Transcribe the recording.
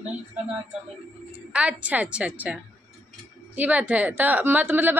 नहीं खाना कमेंट कीजिए। अच्छा, ये बात है। तो मतलब।